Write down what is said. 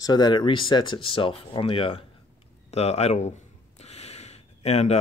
so that it resets itself on the idle. And